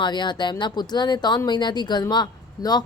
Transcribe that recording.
આવ્યા હતા. એમના પુત્રને 3 મહિનાથી ઘરમાં લોક.